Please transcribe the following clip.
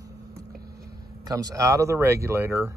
Comes out of the regulator.